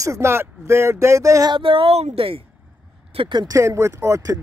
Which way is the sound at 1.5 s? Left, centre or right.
Right.